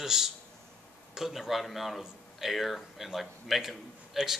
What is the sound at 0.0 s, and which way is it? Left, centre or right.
Speech, centre.